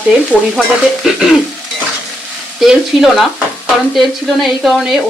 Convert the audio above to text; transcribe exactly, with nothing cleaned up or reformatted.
তেল পনির ভাজাতে তেল ছিল না, কারণ তেল ছিল না এই কারণে।